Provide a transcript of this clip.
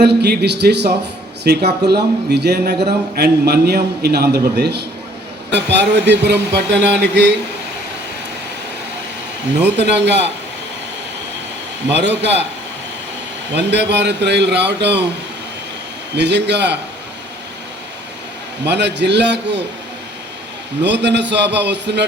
Key districts of Srikakulam, Vizianagaram and Manyam in Andhra Pradesh. Parvathipuram పట్టణానికి నూతనంగా మరొక వందే భారత్ రైలు రావటం నిజంగా మన జిల్లాకు నూతన శోభ వస్తున్నట్టు.